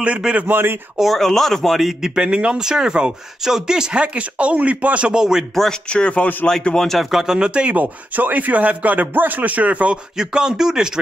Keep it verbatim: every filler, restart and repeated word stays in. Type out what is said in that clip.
Little bit of money or a lot of money depending on the servo. So this hack is only possible with brushed servos like the ones I've got on the table. So if you have got a brushless servo, you can't do this trick.